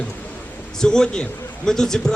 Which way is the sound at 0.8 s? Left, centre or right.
Centre.